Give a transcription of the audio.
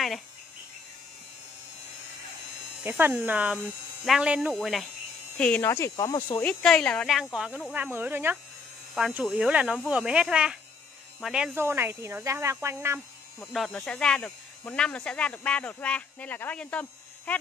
Này. Cái phần đang lên nụ này thì nó chỉ có một số ít cây là nó đang có cái nụ hoa mới thôi nhá. Còn chủ yếu là nó vừa mới hết hoa. Mà Denso này thì nó ra hoa quanh năm, một đợt nó sẽ ra được, một năm nó sẽ ra được 3 đợt hoa, nên là các bác yên tâm. Hết.